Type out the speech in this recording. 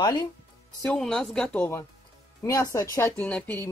Все у нас готово. Мясо тщательно перемешиваем.